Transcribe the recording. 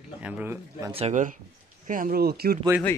हाम्रो भान्साघर। खै हाम्रो क्युट बोय खोइ।